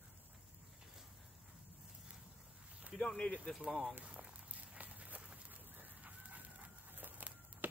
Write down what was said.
You don't need it this long.